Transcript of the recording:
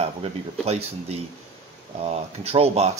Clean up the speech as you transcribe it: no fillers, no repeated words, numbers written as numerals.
We're going to be replacing the control box.